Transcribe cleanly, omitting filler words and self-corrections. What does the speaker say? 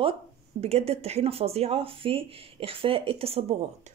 بجد الطحينة فظيعة في إخفاء التصبغات.